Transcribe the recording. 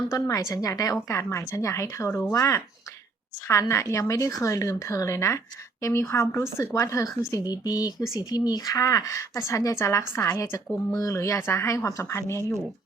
ต้นใหม่ ฉันอยากได้โอกาสใหม่ ฉันอยากให้เธอรู้ว่า ฉันน่ะยังไม่ได้เคยลืมเธอเลยนะ ยังมีความรู้สึกว่าเธอคือสิ่งดีๆ คือสิ่งที่มีค่า และฉันอยากจะรักษา อยากจะกุมมือ หรืออยากจะให้ความสัมพันธ์นี้อยู่